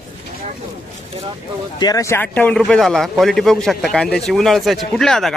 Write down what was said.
1358 रुपये झाला. क्वालिटी बघू शकता कांद्याची, उन्हाळ्याची. कुठल्या आता?